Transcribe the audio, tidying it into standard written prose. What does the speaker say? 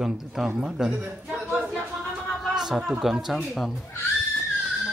Gang utama dan satu gang cabang.